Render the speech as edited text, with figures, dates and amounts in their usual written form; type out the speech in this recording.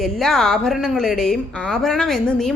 എല്ലാ ആഭരണങ്ങളുടെയും ആഭരണമെന്ന് നീ.